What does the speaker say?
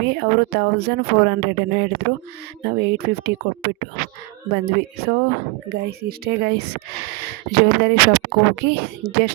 ಅವರು 1400 ಏನೋ ಹೇಳಿದ್ರು, ನಾವು 850 ಕೊಟ್ಬಿಟ್ಟು ಬಂದ್ವಿ. ಸೊ ಗೈಸ್, ಇಷ್ಟೇ ಗೈಸ್. ಜ್ಯುವೆಲ್ಲರಿ ಶಾಪ್ಗೆ ಹೋಗಿ ಜಸ್ಟ್.